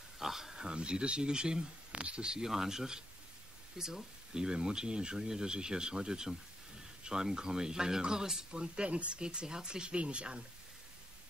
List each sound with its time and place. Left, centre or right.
0.2 s speech: centre
0.6 s speech: right
1.9 s a sound: right
2.4 s speech: centre
8.7 s speech: right